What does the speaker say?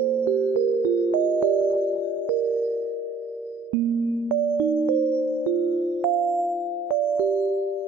(no speech)